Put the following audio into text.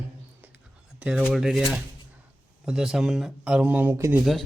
અત્યારે ઓલરેડી આ બધો સામાન આ રૂમમાં મૂકી દીધો છે.